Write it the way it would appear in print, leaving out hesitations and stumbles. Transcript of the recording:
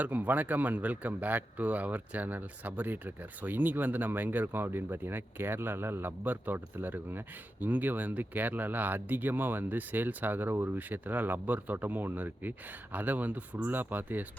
எல்லாருக்கும் வணக்கம் and welcome back to our channel Sabari trekker. So இன்றைக்கி வந்து நம்ம எங்கே இருக்கோம் அப்படின்னு பார்த்தீங்கன்னா, கேரளாவில் லப்பர் தோட்டத்தில் இருக்குங்க. இங்கே வந்து கேரளாவில் அதிகமாக வந்து சேல்ஸ் ஆகிற ஒரு விஷயத்தில் லப்பர் தோட்டமும் ஒன்று இருக்குது. அதை வந்து ஃபுல்லாக பார்த்து.